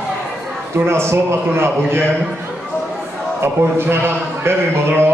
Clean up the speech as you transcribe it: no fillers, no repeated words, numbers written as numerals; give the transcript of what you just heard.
Tu na som a tu na budem. A požádám Marilyn Monroe.